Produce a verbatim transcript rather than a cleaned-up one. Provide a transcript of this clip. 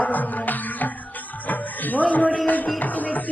நோய் நொடிகள் தீர்த்து.